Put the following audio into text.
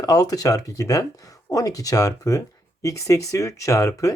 6 çarpı 2'den 12 çarpı x eksi 3 çarpı.